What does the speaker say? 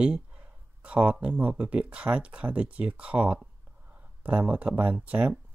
Caught នេះមកពីពាក្យ catch ខាច់ទៅជា caught ប្រែមកថាបានចាប់។